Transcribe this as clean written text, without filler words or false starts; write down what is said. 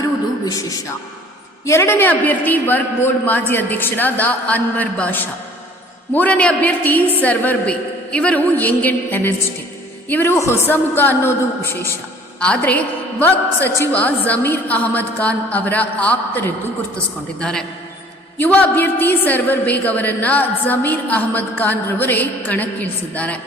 ಇರುವುದು ವಿಶೇಷ. ಎರಡನೇ ಅಭ್ಯರ್ಥಿ ವಕ್ಫ್ ಬೋರ್ಡ್ ಮಾಜಿ ಅಧ್ಯಕ್ಷರಾದ ಅನ್ವರ್ ಬಾಷಾ. ಮೂರನೇ ಅಭ್ಯರ್ಥಿ ಸರ್ವರ್ ಬೇಗ್. ಇವರು Young and energetic. ಇವರು ಹೊಸ ಮುಖ ಅನ್ನೋದು ವಿಶೇಷ. ಆದರೆ ವಕ್ಫ್ ಸಚಿವ ಜಮೀರ್ ಅಹಮದ್ ಖಾನ್ ಅವರ ಆಪ್ತರೆಂದು ಗುರುತಿಸಿಕೊಂಡಿದ್ದಾರೆ. ಯುವ ಅಭ್ಯರ್ಥಿ ಸರ್ವರ್ ಬೇಗ್ ಅವರನ್ನ ಜಮೀರ್ ಅಹಮದ್ ಖಾನ್ ರವರೇ ಕಣಕ್ಕಿಳಿಸಿದ್ದಾರೆ.